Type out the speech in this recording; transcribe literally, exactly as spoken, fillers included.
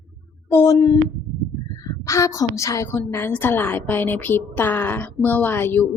ปุน ภาพของชายคนนั้นสลายไปในพริบตาเมื่อวายุ